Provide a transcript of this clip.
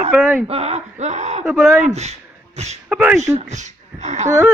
Brian! Brian! Brian!